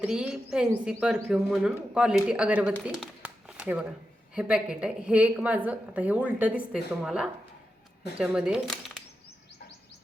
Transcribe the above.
Three fancy perfume म्हणून quality अगरबत्ती. हे बघा, हे पॅकेट आहे. हे एक माझं, आता हे उलटं दिसतंय तुम्हाला ह्याच्यामध्ये.